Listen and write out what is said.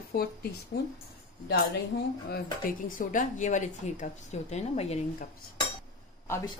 4 teaspoon डाल रही हूँ बेकिंग सोडा, ये वाले 3 कप्स जो होते हैं ना, मेजरिंग कप्स। अब इसको